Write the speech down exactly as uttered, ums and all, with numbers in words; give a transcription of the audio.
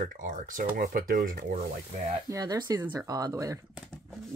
Arc. So I'm gonna put those in order like that. Yeah, their seasons are odd the way they're.